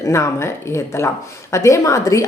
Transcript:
நாம் ஏற்றலாம். அதே மாதிரி.